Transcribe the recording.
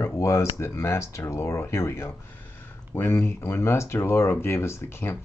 It was that Master Laurel, here we go. When Master Laurel gave us the camp.